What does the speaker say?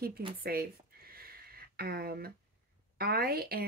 Keeping safe. I